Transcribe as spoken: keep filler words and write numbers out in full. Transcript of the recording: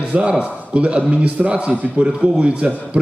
Зараз, коли адміністрації підпорядковуються.